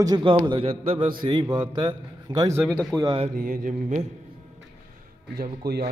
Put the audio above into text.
मुझे काम लग जाता है, बस यही बात है। गाइस अभी तक कोई आया नहीं है जिम में, जब कोई आए।